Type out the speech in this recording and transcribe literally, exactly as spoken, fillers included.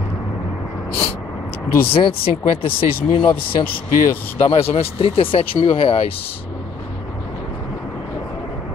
duzentos e cinquenta e seis mil e novecentos pesos, dá mais ou menos trinta e sete mil reais.